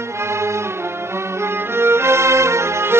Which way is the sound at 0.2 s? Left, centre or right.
Right.